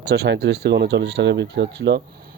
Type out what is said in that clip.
37 থেকে 39 টাকায় বিক্রি হচ্ছিল।